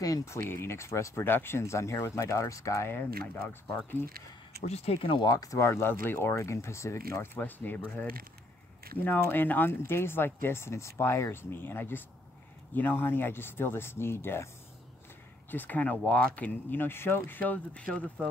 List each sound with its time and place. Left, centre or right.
0.0 s speech: left
3.0 s speech: left
5.3 s speech: left
7.3 s speech: left
9.0 s speech: left
15.5 s speech: left